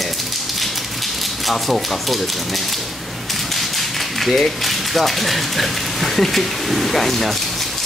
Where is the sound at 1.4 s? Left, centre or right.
Centre.